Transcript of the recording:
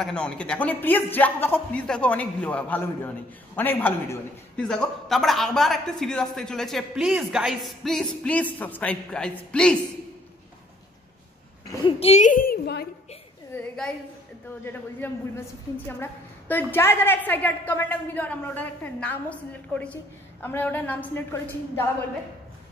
কেন অনেকে দেখো নি, প্লিজ দেখো দেখো, প্লিজ দেখো, অনেক ভিডিও, ভালো ভিডিও নেই, অনেক ভালো ভিডিও নেই, প্লিজ দেখো। তারপরে আবার একটা সিরিজ আসতে চলেছে, please guys, please please subscribe guys, please. কি ভাই গাইস, তো যেটা বলছিলাম, বুল ম্যাস্টিফ কিনছি আমরা। তো যারা যারা excited comment down below. আর আমরা ওটার একটা নামও সিলেক্ট করেছি, আমরা ওটার নাম সিলেক্ট করেছি, যারা বলবে।